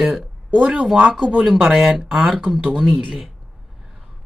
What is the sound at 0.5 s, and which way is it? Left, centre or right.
Speech, right.